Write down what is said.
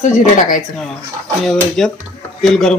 जिरे टाकायचं. हा, आणि आता याच्यात तेल गरम.